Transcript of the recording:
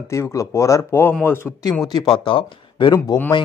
தீவுக்குள்ளே போகிறார். போகும்போது சுற்றி மூத்தி பார்த்தா வெறும் பொம்மை.